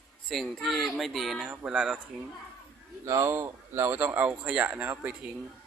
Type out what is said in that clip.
สิ่งที่ไม่ดีนะครับ เวลาเราทิ้ง แล้วเราก็ต้องเอาขยะนะครับไปทิ้ง